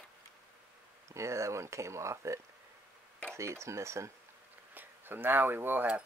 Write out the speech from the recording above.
Yeah, that one came off it. See, it's missing. So now we will have